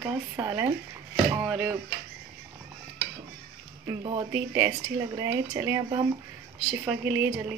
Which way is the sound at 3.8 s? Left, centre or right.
Centre.